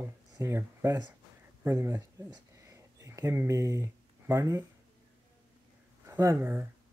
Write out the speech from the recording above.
Send your best birthday messages. It can be funny, clever,